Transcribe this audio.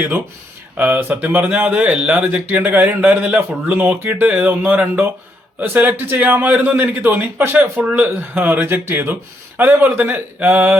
ചെയ്തു. സത്യം പറഞ്ഞാൽ അത് എല്ലാം റിജക്ട് ചെയ്യേണ്ട കാര്യം ഉണ്ടായിരുന്നില്ല. ഫുള്ള് നോക്കിയിട്ട് ഒന്നോ രണ്ടോ സെലക്ട് ചെയ്യാമായിരുന്നു എന്ന് എനിക്ക് തോന്നി. പക്ഷെ ഫുള്ള് റിജക്ട് ചെയ്തു. അതേപോലെ തന്നെ.